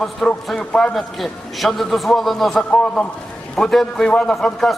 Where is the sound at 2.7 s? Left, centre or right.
Centre.